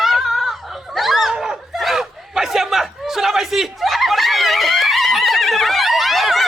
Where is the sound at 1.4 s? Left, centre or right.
Centre.